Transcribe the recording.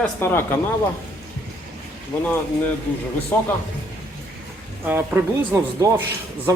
Стара канава, вона не дуже висока. Приблизно вздовж.